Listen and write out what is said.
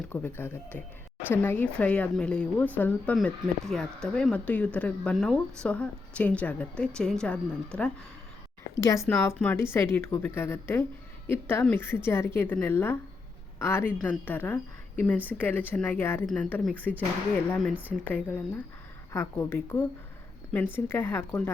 ಇಟ್ಕೋಬೇಕಾಗತ್ತೆ. ಚೆನ್ನಾಗಿ ಫ್ರೈ ಆದಮೇಲೆ ಇವು ಸ್ವಲ್ಪ ಮೆತ್ತ ಮೆತ್ತಗೆ ಆಗ್ತವೆ ಮತ್ತು ಇವುದರ ಬಣ್ಣವು ಸಹ ಚೇಂಜ್ ಆಗುತ್ತೆ. ಚೇಂಜ್ ಆದ ನಂತರ ಗ್ಯಾಸ್ನ ಆಫ್ ಮಾಡಿ ಸೈಡ್ಗೆ ಇಟ್ಕೋಬೇಕಾಗತ್ತೆ. ಇತ್ತ ಮಿಕ್ಸಿ ಜಾರಿಗೆ ಇದನ್ನೆಲ್ಲ ಆರಿದ ನಂತರ, ಈ ಮೆಣಸಿನ್ಕಾಯಿ ಎಲ್ಲ ಚೆನ್ನಾಗಿ ಆರಿದ ನಂತರ ಮಿಕ್ಸಿ ಜಾರಿಗೆ ಎಲ್ಲ ಮೆಣಸಿನ್ಕಾಯಿಗಳನ್ನು ಹಾಕೋಬೇಕು. ಮೆಣಸಿನ್ಕಾಯಿ ಹಾಕ್ಕೊಂಡು.